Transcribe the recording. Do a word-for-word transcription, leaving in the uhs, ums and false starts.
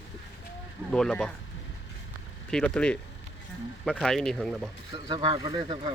โดนและบ่ พี่ลอตเตอรี่ มาขายอยู่นี่เหิงแล้วบ่ สภาพก็เลยสภาพ。